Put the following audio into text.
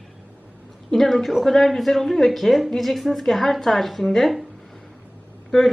İnanın ki o kadar güzel oluyor ki diyeceksiniz ki her tarifinde böyle.